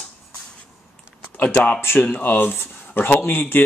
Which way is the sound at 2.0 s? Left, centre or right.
Left.